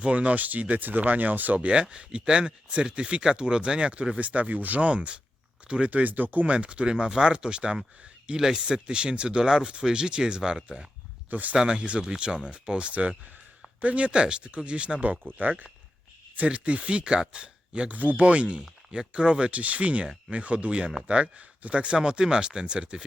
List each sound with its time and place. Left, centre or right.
0.0 s speech: right
11.3 s speech: right
11.5 s speech: centre
15.3 s speech: right
16.5 s speech: right
17.9 s speech: right